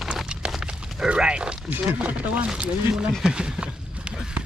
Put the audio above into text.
Alright. Katawan, ganun mo lang.